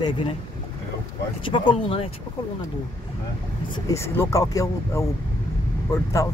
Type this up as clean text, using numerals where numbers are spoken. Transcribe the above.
Leve, né? É tipo a coluna, né? Tipo a coluna do... Esse local aqui é o Portal.